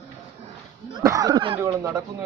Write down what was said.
അഡ്ജസ്റ്റ്മെന്റുകളും നടക്കുന്നു.